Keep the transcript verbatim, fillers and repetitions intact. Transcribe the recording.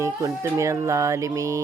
കുൻതു മിനൽ ളാലിമീൻ.